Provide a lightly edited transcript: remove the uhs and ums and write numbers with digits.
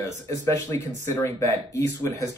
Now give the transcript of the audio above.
Especially considering that Eastwood has